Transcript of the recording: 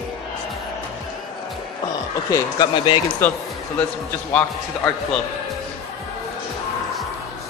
Oh, okay, got my bag and stuff. So let's just walk to the art club.